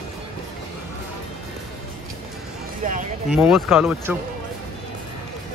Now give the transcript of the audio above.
मोमोज खा लो बच्चों।